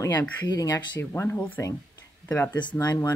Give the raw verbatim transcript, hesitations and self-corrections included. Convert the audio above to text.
I'm creating actually one whole thing about this nine one.